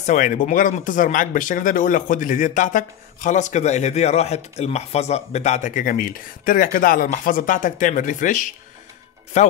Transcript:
ثواني. بمجرد ما بتظهر معاك بالشكل ده بيقول لك خد الهدية بتاعتك. خلاص كده الهدية راحت المحفظة بتاعتك يا جميل. ترجع كده على المحفظة بتاعتك تعمل refresh.